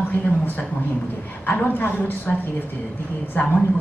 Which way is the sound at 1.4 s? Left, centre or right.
Left.